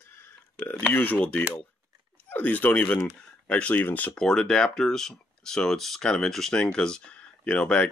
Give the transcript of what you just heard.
The usual deal. A lot of these don't even actually even support adapters, so it's kind of interesting because, you know, back